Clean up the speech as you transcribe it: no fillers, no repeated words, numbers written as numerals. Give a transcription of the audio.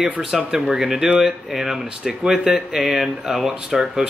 For something, we're going to do it, and I'm going to stick with it, and I want to start posting.